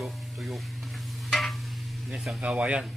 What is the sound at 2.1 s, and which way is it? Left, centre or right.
Speech, centre.